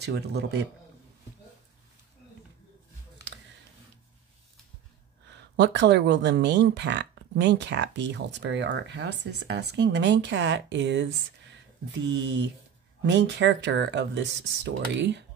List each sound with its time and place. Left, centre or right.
0.0 s speech: right
5.3 s speech: right